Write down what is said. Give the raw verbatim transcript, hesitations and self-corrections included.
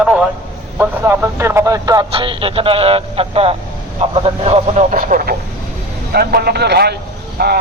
কেন ভাই? বলছে আপনাদের তিন মাথায় একটু আছি, এখানে একটা আপনাদের নির্বাচনী অফিস করবো। আমি বললাম যে ভাই।